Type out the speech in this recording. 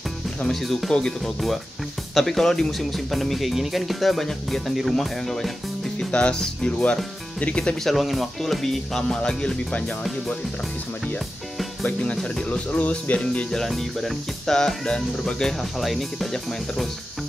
bersama si Zuko gitu kalau gua. Tapi kalau di musim-musim pandemi kayak gini kan kita banyak kegiatan di rumah ya, nggak banyak aktivitas di luar. Jadi kita bisa luangin waktu lebih lama lagi, lebih panjang lagi buat interaksi sama dia. Baik dengan cara dielus-elus, biarin dia jalan di badan kita, dan berbagai hal-hal lainnya kita ajak main terus.